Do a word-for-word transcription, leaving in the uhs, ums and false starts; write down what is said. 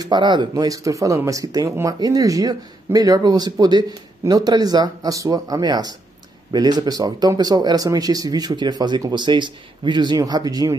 Parada, não é isso que eu estou falando, mas que tenha uma energia melhor para você poder neutralizar a sua ameaça. Beleza, pessoal? Então, pessoal, era somente esse vídeo que eu queria fazer com vocês. Videozinho rapidinho.